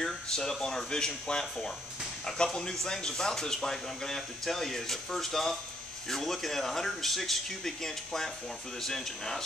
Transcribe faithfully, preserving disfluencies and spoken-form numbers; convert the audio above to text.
Set up on our Vision platform. A couple new things about this bike that I'm gonna have to tell you is that first off, you're looking at a hundred and six cubic inch platform for this engine. Now,